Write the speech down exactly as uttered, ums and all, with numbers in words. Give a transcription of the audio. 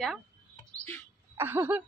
क्या?